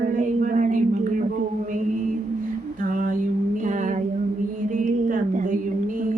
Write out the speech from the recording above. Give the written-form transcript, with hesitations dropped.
வணங்கி மகிழ்வோமே. தாயும் நீரே, தந்தையும்.